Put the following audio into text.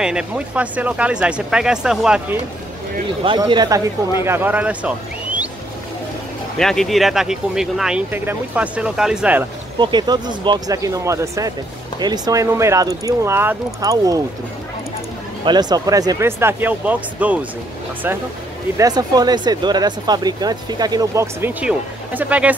É muito fácil você localizar. Você pega essa rua aqui e vai direto aqui comigo agora, olha só. Vem aqui direto aqui comigo na íntegra, é muito fácil você localizar ela, porque todos os boxes aqui no Moda Center, eles são enumerados de um lado ao outro. Olha só, por exemplo, esse daqui é o box 12, tá certo? E dessa fornecedora, dessa fabricante, fica aqui no box 21. Aí você pega